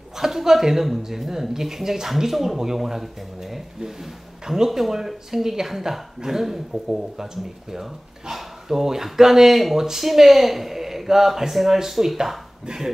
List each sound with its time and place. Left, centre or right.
0.2 s speech: centre
4.6 s speech: centre
8.3 s speech: centre